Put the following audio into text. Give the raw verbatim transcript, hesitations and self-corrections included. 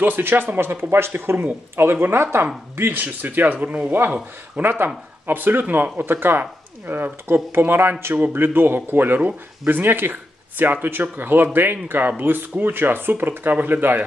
Досить часто можна побачити хурму, але вона там більшість, я звернув увагу, вона там абсолютно отака, е, такого помаранчево-блідого кольору, без ніяких цяточок, гладенька, блискуча, супер така виглядає.